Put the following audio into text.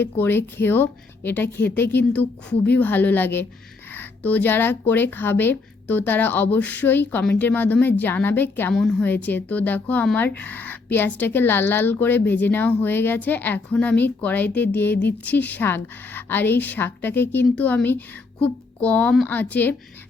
করে খেয়েও, এটা খেতে কিন্তু খুবই ভালো লাগে। তো যারা করে খাবে তো তারা অবশ্যই কমেন্টের মাধ্যমে জানাবে কেমন হয়েছে। তো দেখো আমার পেঁয়াজটাকে লাল লাল করে ভেজে নেওয়া হয়ে গেছে। এখন আমি কড়াইতে দিয়ে দিচ্ছি শাক। আর এই শাকটাকে কিন্তু আমি খুব কম আঁচে।